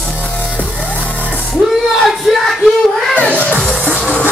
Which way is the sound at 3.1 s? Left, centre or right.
Left.